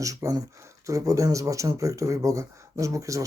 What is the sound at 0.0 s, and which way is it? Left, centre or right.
Speech, right.